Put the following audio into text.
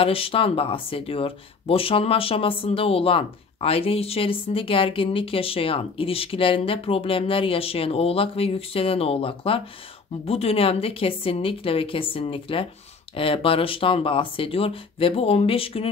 Barıştan bahsediyor. Boşanma aşamasında olan, aile içerisinde gerginlik yaşayan, ilişkilerinde problemler yaşayan oğlak ve yükselen oğlaklar bu dönemde kesinlikle ve kesinlikle barıştan bahsediyor ve bu 15 günün.